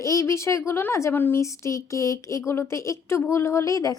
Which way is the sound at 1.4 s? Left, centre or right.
Left.